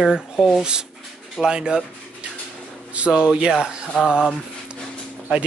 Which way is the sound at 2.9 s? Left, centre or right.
Right.